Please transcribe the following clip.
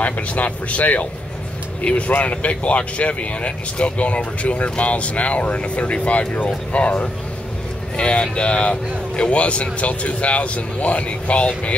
But it's not for sale. He was running a big block Chevy in it and still going over 200 miles an hour in a 35-year-old car. And it wasn't until 2001 he called me.